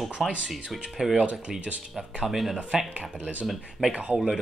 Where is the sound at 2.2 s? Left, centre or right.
Centre.